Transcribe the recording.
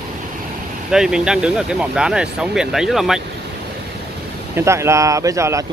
Đây mình đang đứng ở cái mỏm đá này, sóng biển đánh rất là mạnh. Hiện tại là bây giờ là chúng